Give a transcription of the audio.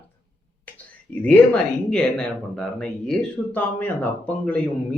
இதே மாதிரி இங்க என்ன பண்றாருன்னா, இயேசு தாமே அந்த அப்பங்களையும்